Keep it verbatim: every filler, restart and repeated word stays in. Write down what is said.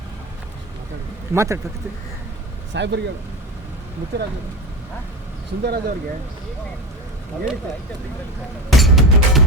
ಮಾತಾಡ್ಬೇಕು. ಸಾಹೇಬ್ರಿಗೆ ಹೇಳು, ಮುತ್ತುರಾಜ್, ಸುಂದರರಾಜ್ ಅವ್ರಿಗೆ ಹೇಳಿ.